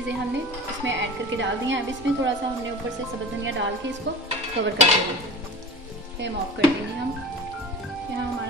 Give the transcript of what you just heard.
हमने इसमें ऐड करके डाल दी हैं। अब इसमें थोड़ा सा हमने ऊपर से सब्ज़ धनिया डाल के इसको कवर कर देंगे, फ्लेम ऑफ कर देंगे हम। यहाँ हमारा।